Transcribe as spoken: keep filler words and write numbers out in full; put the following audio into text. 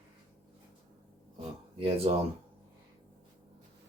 O, jedzą.